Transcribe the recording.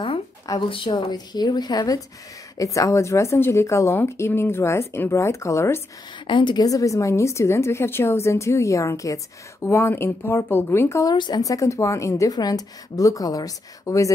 I will show it here. We have it. It's our dress Anzhelika long evening dress in bright colors, and together with my new student we have chosen two yarn kits, one in purple green colors and second one in different blue colors with